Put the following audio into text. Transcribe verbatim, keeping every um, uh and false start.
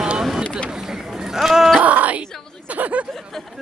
Ai.